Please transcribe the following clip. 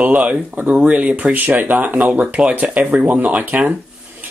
Below. I'd really appreciate that, and I'll reply to everyone that I can.